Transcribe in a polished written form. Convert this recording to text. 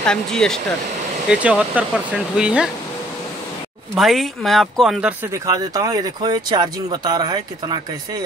MG Astor, ये 74% हुई है। भाई मैं आपको अंदर से दिखा देता हूँ। ये देखो, ये चार्जिंग बता रहा है कितना कैसे।